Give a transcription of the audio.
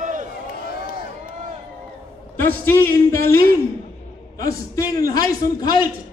Dass die in Berlin, dass es denen heiß und kalt.